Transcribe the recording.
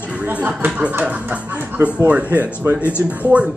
To read it before it hits. But it's important.